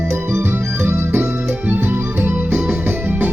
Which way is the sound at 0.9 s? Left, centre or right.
Right.